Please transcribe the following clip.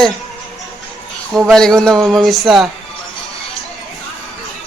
Mobile घेऊन ना मम्मीचा.